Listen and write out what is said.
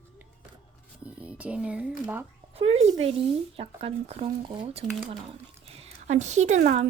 이제는 막 홀리베리 약간 그런 거 종류가 나오네. 아니 히든.